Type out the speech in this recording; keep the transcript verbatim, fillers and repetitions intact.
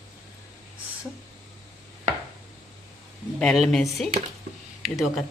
So బెల్లం వేసి ఇది ఒక.